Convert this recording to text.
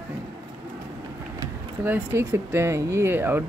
तो गाइस देख सकते हैं ये।